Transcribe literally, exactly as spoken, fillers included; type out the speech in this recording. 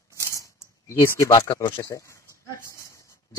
ये इसके बाद का प्रोसेस है।